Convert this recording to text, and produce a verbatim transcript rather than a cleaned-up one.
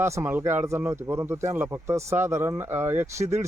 असं म्हणायला काही अडचण नव्हती, परंतु त्यांना फक्त साधारण अ, एकशे दीडशे.